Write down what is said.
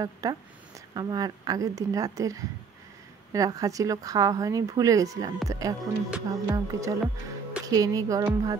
একটা আমার আগের দিন রাতের রাখা ছিল, খাওয়া হয়নি, ভুলে গেছিলাম। তো এখন ভাবলাম কি চলো খেয়ে নিই গরম ভাত।